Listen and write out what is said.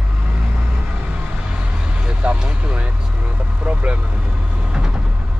Ele tá muito lento, esse caminhão tá com problema, né?